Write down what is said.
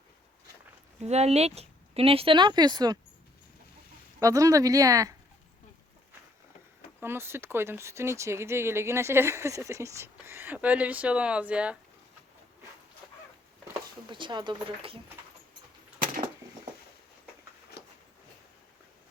Güzellik. Güneşte ne yapıyorsun? Adını da biliyor ha. Ona süt koydum. Sütünü içiyor. Gidiyor geliyor. Güneşe sütünü içiyor. Böyle bir şey olamaz ya. Şu bıçağı da bırakayım.